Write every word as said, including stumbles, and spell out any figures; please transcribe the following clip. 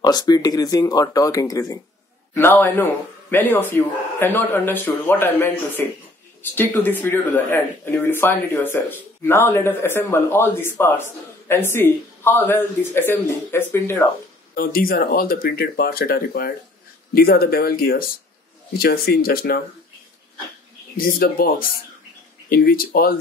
or speed decreasing or torque increasing. Now I know many of you have not understood what I meant to say. Stick to this video to the end and you will find it yourself. Now let us assemble all these parts and see how well this assembly has printed out. Now these are all the printed parts that are required. These are the bevel gears which you have seen just now. This is the box in which all